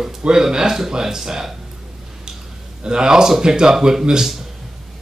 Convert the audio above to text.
Where the master plan sat. And I also picked up what Ms.